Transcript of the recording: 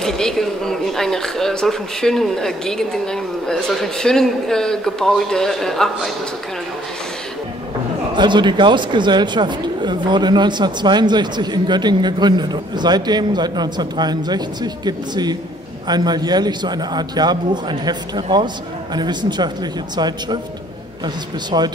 Privileg, um in einer solchen schönen Gegend, in einem solchen schönen Gebäude arbeiten zu können. Also die Gauss-Gesellschaft wurde 1962 in Göttingen gegründet. Seitdem, seit 1963, gibt sie einmal jährlich so eine Art Jahrbuch, ein Heft heraus, eine wissenschaftliche Zeitschrift. Das ist bis heute.